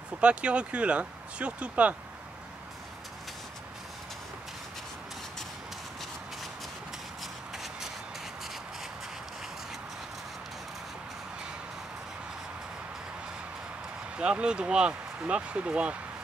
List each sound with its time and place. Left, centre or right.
0.2 s speech: right
7.5 s a sound: centre
14.1 s speech: right